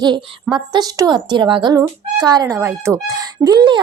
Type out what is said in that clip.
ಮತ್ತಷ್ಟು ಹತ್ತಿರವಾಗಲು ಕಾರಣವಾಯಿತು. ಗಿಲ್ಲಿ.